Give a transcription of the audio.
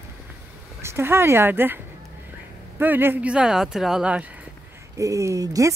İşte her yerde böyle güzel hatıralar. Gez.